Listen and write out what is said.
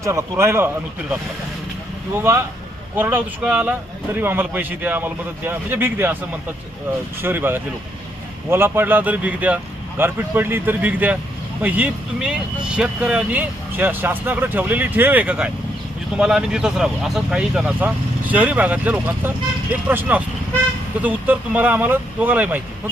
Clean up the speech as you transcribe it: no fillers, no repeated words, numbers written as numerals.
विचारला, तो राहिला अनुत्तरित आपला, की बाबा कोरडा दुष्काळ आला तरी आम्हाला पैसे द्या, आम्हाला मदत द्या, म्हणजे भीक द्या असं म्हणतात शहरी भागातले लोक. ओला पडला तरी भीक द्या, गारपीट पडली तरी भीक द्या. मग ही तुम्ही शेतकऱ्यांनी शासनाकडे ठेवलेली ठेव आहे का काय, म्हणजे तुम्हाला आम्ही देतच राहू, असं काही जणांचा शहरी भागातल्या लोकांचा एक प्रश्न असतो. त्याचं उत्तर तुम्हाला आम्हाला दोघालाही माहिती आहे. पण